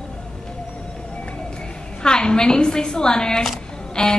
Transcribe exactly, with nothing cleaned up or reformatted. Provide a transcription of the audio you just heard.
Hi, my name is Lisa Leonard, and